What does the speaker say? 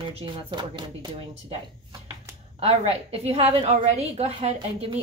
Energy, and that's what we're going to be doing today. All right, if you haven't already, go ahead and give me